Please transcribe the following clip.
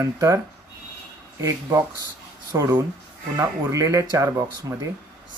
नंतर एक बॉक्स सोडून पुन्हा उरलेल्या 4 बॉक्समध्ये.